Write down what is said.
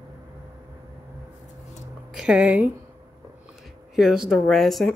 Okay, here's the resin.